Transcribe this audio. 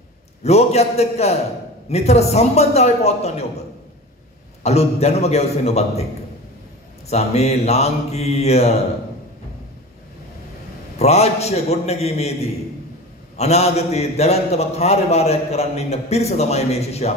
ලෝකයේත් එක්ක නිතර සම්බන්ධතාවය පවත්වන්නේ ඔබ. අලුත් දැනුම ගැවසෙන්නේ ඔබත් එක්ක. මේ ලාංකීය රාජ්‍ය ගොඩනැගීමේදී අනාගතයේ දැවැන්තම කාර්යභාරයක් කරන්න ඉන්න පිරිස තමයි මේ ශිෂ්‍ය.